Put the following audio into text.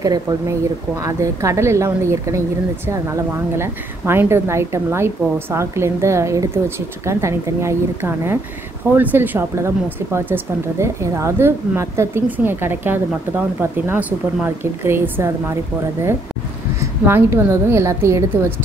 எப்போதுமே இருக்கும். அது கடலெல்லாம் வந்து ஏற்கனவே இருந்துச்சு, அதனால் வாங்கலை. வாங்கிட்டு இருந்த ஐட்டம்லாம் இப்போது சாக்குலேருந்து எடுத்து வச்சிட்ருக்கேன், தனித்தனியாக இருக்கான்னு. ஹோல்சேல் ஷாப்பில் தான் மோஸ்ட்லி பர்ச்சேஸ் பண்ணுறது. ஏதாவது மற்ற திங்ஸ் இங்கே கிடைக்காது மட்டும் தான் வந்து பார்த்திங்கன்னா super market, grace அது மாதிரி போகிறது. வாங்கிட்டு வந்ததும் எல்லாத்தையும் எடுத்து வச்சுட்டு.